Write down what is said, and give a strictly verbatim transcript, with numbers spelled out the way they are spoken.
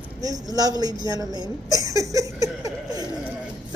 This lovely gentleman.